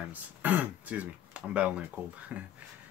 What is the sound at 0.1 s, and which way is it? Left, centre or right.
Speech, centre.